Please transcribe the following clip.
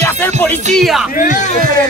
A ser policía.